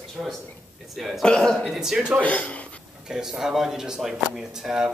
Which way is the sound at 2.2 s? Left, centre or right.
Centre.